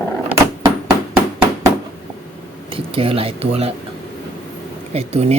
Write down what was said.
ที่เจอหลายตัวละ ไอตัวเนี้ย